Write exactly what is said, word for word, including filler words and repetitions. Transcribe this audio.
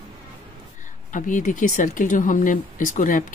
अब ये देखिए सर्किल जो हमने इसको रैप।